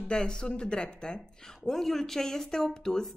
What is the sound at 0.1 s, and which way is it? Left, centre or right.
A woman's voice, left.